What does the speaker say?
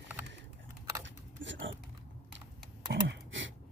So.